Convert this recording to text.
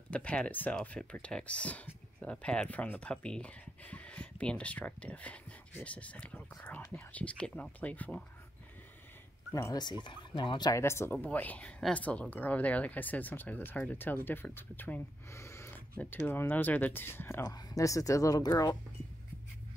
The pad itself, it protects the pad from the puppy being destructive. This is that little girl. Now she's getting all playful. No, this is, no, I'm sorry, that's the little boy. That's the little girl over there. Like I said, sometimes it's hard to tell the difference between the two of them. Those are the two, oh, this is the little girl.